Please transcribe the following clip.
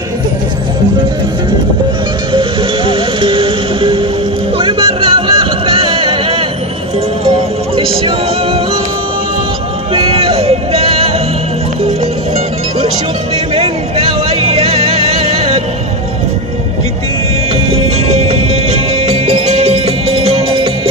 ومرة واحدة الشوق بيهدى، وشفت من ده وياك كتير.